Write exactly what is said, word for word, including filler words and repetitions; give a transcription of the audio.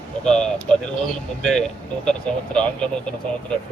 ఒక పది రోజుల ముందే నూతన సంవత్సర ఆంగ్ల నూతన సంవత్సర.